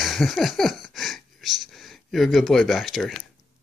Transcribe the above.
You're a good boy, Baxter.